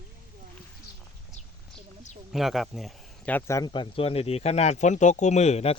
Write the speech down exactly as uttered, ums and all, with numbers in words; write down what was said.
นะครับเนี่ยจัดสรรปันส่วนดีๆขนาดฝนตกคู่มือนะ